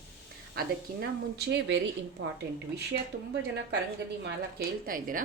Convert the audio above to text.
ಅದಕ್ಕಿಂತ ಮುಂಚೆ very important ವಿಷಯ, ತುಂಬ ಜನ ಕರಂಗಲಿ ಮಾಲ ಕೇಳ್ತಾ ಇದ್ದೀರಾ.